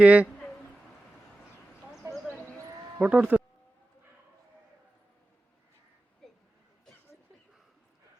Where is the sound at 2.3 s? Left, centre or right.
Centre.